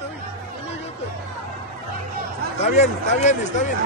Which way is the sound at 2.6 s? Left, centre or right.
Left.